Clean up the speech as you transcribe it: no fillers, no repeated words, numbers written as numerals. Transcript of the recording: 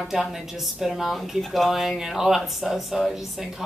Knocked out and they just spit them out and keep going and all that stuff. So I just think.